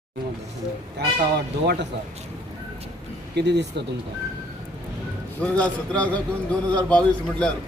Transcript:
ते आतां अर्दवट आसा, कितें दिसता तुमकां? 2017 साकून 2022 म्हटल्यार.